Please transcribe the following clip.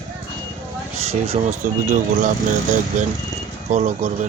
সেই সমস্ত ভিডিওগুলো আপনারা দেখবেন, ফলো করবেন।